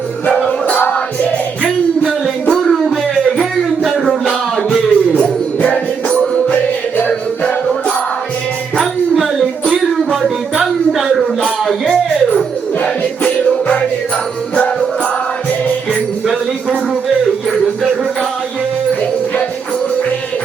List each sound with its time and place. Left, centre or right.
0.3 s music: centre
2.5 s music: centre
4.3 s music: centre
8.8 s music: centre
12.8 s music: left